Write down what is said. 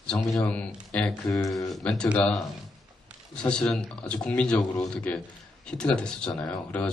정민 형의 그 멘트가 사실은 아주 국민적으로 되게 히트가 됐었잖아요. 그래가지고.